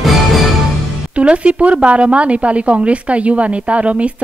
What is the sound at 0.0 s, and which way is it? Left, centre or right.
Music, centre.